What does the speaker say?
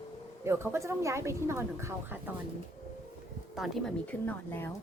เดี๋ยวเขาก็จะต้องย้ายไปที่นอนของเขาค่ะ ตอนที่มามีขึ้นนอนแล้ว